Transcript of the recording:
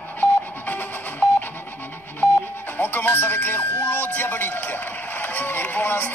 On commence avec les rouleaux diaboliques. Et pour l'instant,